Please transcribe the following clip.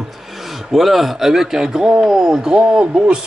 Voilà, avec un grand, grand beau